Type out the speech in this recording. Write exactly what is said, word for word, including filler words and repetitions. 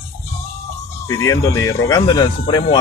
Pidiéndole, rogándole al Supremo.